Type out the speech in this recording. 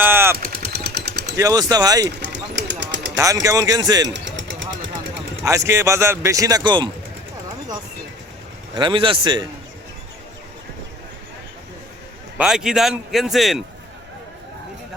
কি অবস্থা ভাই? ধান কেমন কিনছেন আজকে? বাজার বেশি না কম? রামি যাচ্ছে। ভাই, কি ধান কিনছেন?